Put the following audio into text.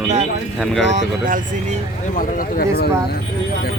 Van গাড়িতে করে। দালচিনি, তেজপাত।